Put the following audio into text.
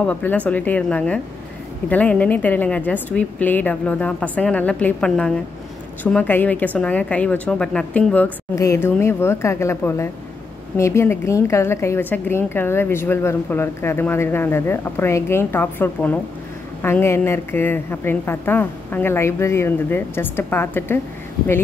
அப்படிலாம் சொல்லிகிட்டே இருந்தாங்க. இதெல்லாம் என்னன்னே தெரியலங்க. Just we plate, அவ்வளோதான். பசங்க நல்லா ப்ளே பண்ணாங்க. சும்மா கை வைக்க சொன்னாங்க, கை வச்சோம். But nothing works. அங்கே எதுவுமே ஒர்க் ஆகலை போல். மேபி அந்த க்ரீன் கலரில் கை வச்சா க்ரீன் கலரில் விஷுவல் வரும் போல் இருக்குது, அது மாதிரி தான் இருந்தது. அப்புறம் again top floor போனோம். அங்கே என்ன இருக்குது அப்படின்னு பார்த்தா அங்கே லைப்ரரி இருந்தது. ஜஸ்ட்டு பார்த்துட்டு வெளியே.